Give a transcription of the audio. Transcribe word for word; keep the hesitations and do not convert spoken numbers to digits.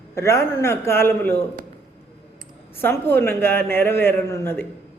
రానున్న కాలంలో సంపూర్ణంగా నెరవేరనున్నది.